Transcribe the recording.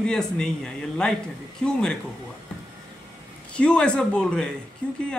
Serious नहीं है, ये लाइट है, क्यों मेरे को हुआ, क्यों ऐसा बोल रहे हैं? क्योंकि।